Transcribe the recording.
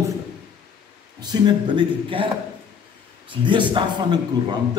Konflik. Ons sien dit binne die kerk. Ons lees daarvan in koerante.